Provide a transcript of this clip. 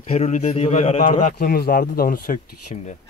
Perulu dediği bir aracı var. Bardaklığımız vardı da onu söktük şimdi.